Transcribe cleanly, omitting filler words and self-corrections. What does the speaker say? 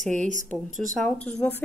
6 pontos altos, vou